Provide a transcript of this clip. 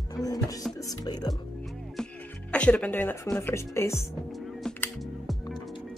And then just display them. I should have been doing that from the first place.